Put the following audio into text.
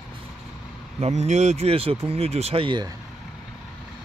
남여주에서 북여주 사이에.